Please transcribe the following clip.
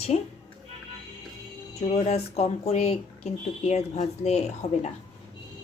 চুলোর আঁচ কম করে কিন্তু পেঁয়াজ ভাজলে হবে না।